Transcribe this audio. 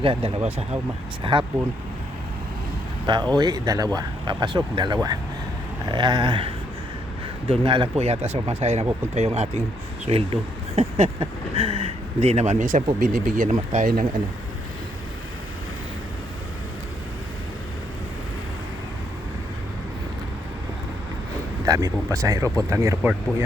Dalawa sa hapon. Pauwi, dalawa. Papasok, dalawa. Kaya doon nga lang po yata sa pamasahe na pupunta yung ating sweldo. Hindi naman, minsan po binibigyan naman tayo ng ano. Dami pong pasahero, puntang airport po yan.